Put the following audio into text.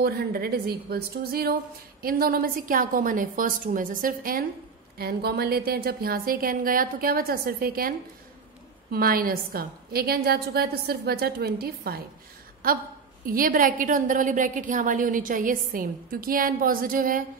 400 is equals to 0। इन दोनों में से क्या कॉमन है? फर्स्ट टू में से सिर्फ n, n common लेते हैं। जब यहाँ से एक n गया तो क्या बचा? सिर्फ एक n minus का, एक n जा चुका है तो सिर्फ बचा 25। अब ये ब्रैकेट और अंदर वाली ब्रैकेट यहाँ वाली होनी चाहिए सेम, क्योंकि n positive है।